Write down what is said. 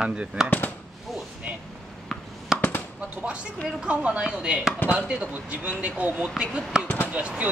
感じですね。そうですね。まあ、飛ばしてくれる感はないので、やっぱある程度こう自分でこう持っていくっていう感じは必要。